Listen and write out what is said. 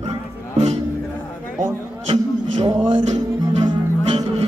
Ogni giorno.